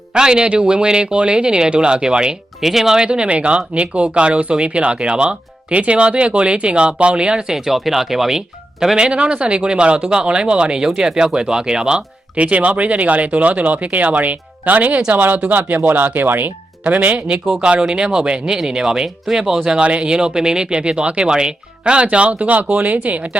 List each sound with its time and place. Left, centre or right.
0.1 s speech: centre
3.1 s speech: right; by 8.4 s centre
9.0 s speech: centre; by 16.5 s right
16.8 s speech: right
17.5 s speech: centre